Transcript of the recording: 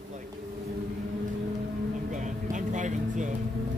Like, I'm going. I'm driving, so.